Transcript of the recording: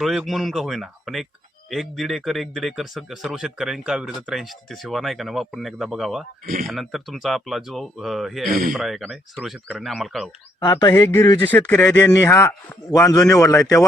प्रयोग म्हणून का होईना, पण एक 1.5 एकर, 1.5 एकर सर्व शेतकऱ्यांनी कावेरीचा 8333 सेवा नाही का नाही वापरून एकदा बघावा आणि नंतर तुमचा आपला जो हे अभिप्राय आहे का नाही, सर्व शेतकऱ्यांनी आम्हाला कळवा. आता हे गिरवीचे शेतकरी आहेत, यांनी हा वाण जो निवडलाय त्या.